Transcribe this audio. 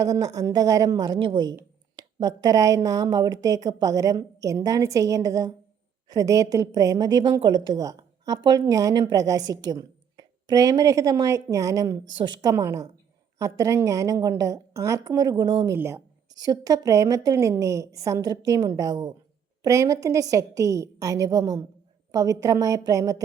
ആകുന്ന അന്ധകാരം മറഞ്ഞുപോയി. ഭക്തരായ നാം അവിടത്തേക്ക് പകരം എന്താണ് ചെയ്യേണ്ടത്? ഹൃദയത്തിൽ പ്രേമദീപം കൊളുത്തുക. അപ്പോൾ ജ്ഞാനം പ്രകാശിക്കും. പ്രേമരഹിതമായ ജ്ഞാനം ശുഷ്കമാണ്. അത്തരം ജ്ഞാനം കൊണ്ട് ആർക്കുമൊരു ഗുണവുമില്ല. ശുദ്ധ പ്രേമത്തിൽ നിന്നേ സംതൃപ്തിയുമുണ്ടാകൂ. പ്രേമത്തിന്റെ ശക്തി അനുപമം. പവിത്രമായ പ്രേമത്തിൽ.